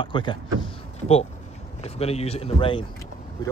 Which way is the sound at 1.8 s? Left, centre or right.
Left.